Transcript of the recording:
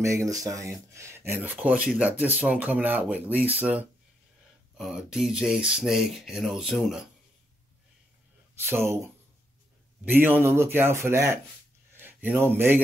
Megan Thee Stallion. And of course, she's got this song coming out with Lisa, DJ Snake, and Ozuna. So be on the lookout for that. You know, Megan.